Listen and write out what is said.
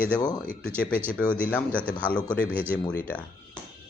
দেবো, একটু চেপে চেপেও দিলাম যাতে ভালো করে ভেজে মুড়িটা।